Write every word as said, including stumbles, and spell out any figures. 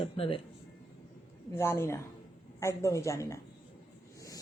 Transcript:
আপনারে? জানি না, একদমই জানি না।